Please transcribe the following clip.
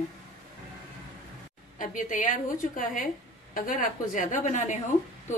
अब ये तैयार हो चुका है। अगर आपको ज़्यादा बनाने हो तो